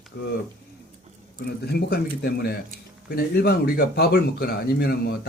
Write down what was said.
그런 어떤 행복감이기 때문에 그냥 일반 우리가 밥을 먹거나 아니면은 뭐.